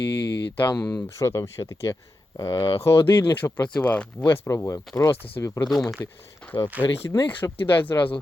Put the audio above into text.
І там, що там ще таке, холодильник, щоб працював, без проблем. Просто собі придумати перехідник, щоб кидати зразу.